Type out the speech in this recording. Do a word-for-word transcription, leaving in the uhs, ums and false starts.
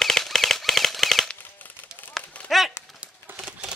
Hit!